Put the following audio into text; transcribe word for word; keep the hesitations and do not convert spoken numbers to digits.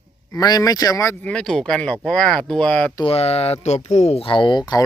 ไม่ไม่เชิงว่าไม่ถูกกันหรอกเพราะว่าตัวตัวตัวผู้เขาเขา